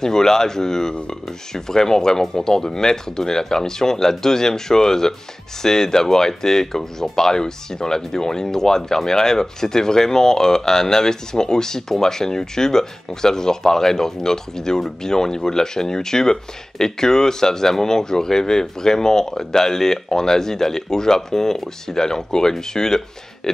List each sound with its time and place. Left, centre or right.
0.0 s speech: centre